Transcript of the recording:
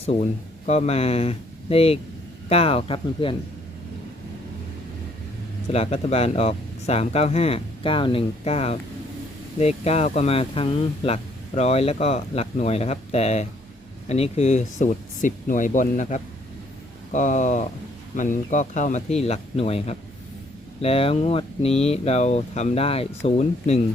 0 ก็มาเลข 9 ครับเพื่อนๆ สลากรัฐบาลออก 395 919 เลข 9 ก็มาทั้งหลักร้อยแล้วก็หลักหน่วยนะครับ แต่อันนี้คือสูตร 10 หน่วยบนนะครับ ก็มันก็เข้ามาที่หลักหน่วยครับ แล้วงวดนี้เราทำได้ 0 1